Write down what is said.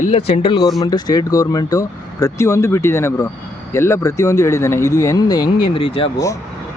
ಎಲ್ಲ central government, state government ಪ್ರತಿಯೊಂದು ಬಿಟ್ಟಿದ್ದಾನೆ ಬ್ರೋ. ಎಲ್ಲ ಪ್ರತಿಯೊಂದು ಹೇಳಿದ್ದಾನೆ. ಇದು ಹೆಂಗೆ ಅಂದರೆ ಈ ಜಾಬು.